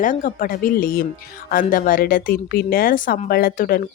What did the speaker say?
வழங்கப்படவில்லை. அந்த வருடத்தின் பின்னர் சம்பளத்துடன்.